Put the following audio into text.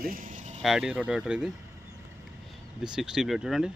ఇది paddy rotavator. ఇది 60 blade చూడండి.